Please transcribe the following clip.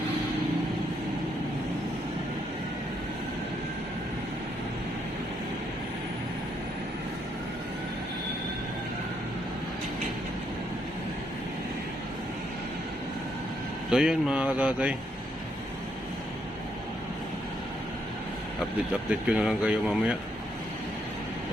So yun mga katatay, update ko na lang kayo mamaya.